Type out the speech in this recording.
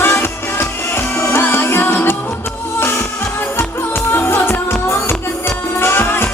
ถ้าอยากดูตัวเปิดสักครัวเขาจองกันได้